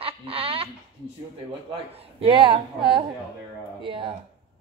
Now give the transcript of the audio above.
Can you see what they look like? Yeah. Hard to tell. They're Yeah.